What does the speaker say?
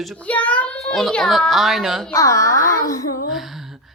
Yağmur Onu aynı. Aa.